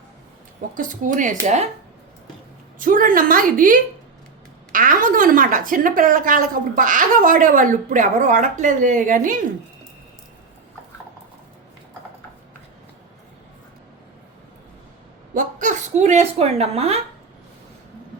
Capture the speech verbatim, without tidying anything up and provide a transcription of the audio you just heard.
ఒక్క స్పూన్ వేసా. చూడండి అమ్మా, ఇది ఆముదం అనమాట. చిన్నపిల్లల కాళ్ళకి అప్పుడు బాగా వాడేవాళ్ళు, ఇప్పుడు ఎవరు వాడట్లేదులే కానీ. ఒక్క స్పూన్ వేసుకోండి అమ్మా.